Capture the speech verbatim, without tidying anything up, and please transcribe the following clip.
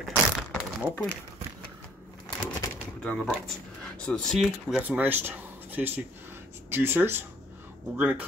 Cut them open. Put down the brats. So let's see, we got some nice, tasty juicers. We're gonna